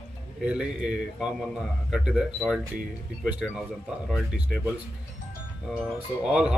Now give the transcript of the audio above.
ಹೇಳಿ ಈ ಫಾರ್ಮನ್ನು ಕಟ್ಟಿದೆ, royalty equestrian house ಅಂತ, royalty stables. So all.